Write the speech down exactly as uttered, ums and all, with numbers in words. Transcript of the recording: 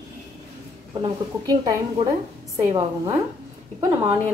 இப்போ நமக்கு cooking time கூட சேவ் ஆகுங்க. இப்போ நம்ம ஆனியன்.